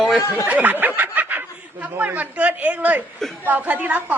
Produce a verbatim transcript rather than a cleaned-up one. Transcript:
ทำเหมือนวันเกิดเองเลยเป่าค่ะที่รักเป่า.